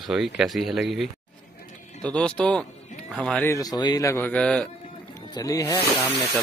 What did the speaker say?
रसोई कैसी है लगी हुई। तो दोस्तों हमारी रसोई लगभग चली है, काम में चल।